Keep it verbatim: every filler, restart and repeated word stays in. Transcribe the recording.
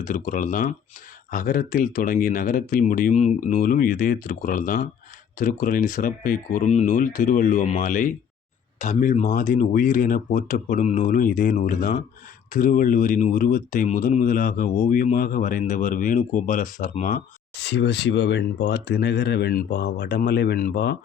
திருக்குறள் தான். அகரத்தில் தொடங்கி நகரத்தில் முடியும் நூலும் இதே திருக்குறள் தான். திருக்குறளின் சிறப்பை கூறும் நூல் திருவள்ளுவ மாலை. தமிழ் மாதின் உயிர் என போற்றப்படும் நூலும் இதே நூல் தான். திருவள்ளுவரின் உருவத்தை முதன் முதலாக ஓவியமாக வரைந்தவர் வேணுகோபால சர்மா. சிவ சிவ வெண்பா, தினகர வெண்பா, வடமலை வெண்பா.